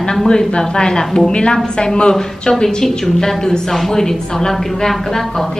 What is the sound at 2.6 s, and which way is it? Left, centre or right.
A woman's voice, centre.